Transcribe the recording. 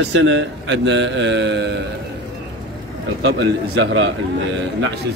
السنة عندنا الزهراء، نعش.